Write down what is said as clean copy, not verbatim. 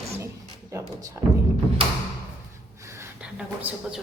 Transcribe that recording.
আমি যাবো ছাদে, ঠান্ডা করছে প্রচুর।